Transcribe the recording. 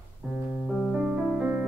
(no speech)